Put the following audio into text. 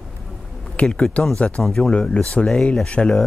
Quelque temps, nous attendions le soleil, la chaleur.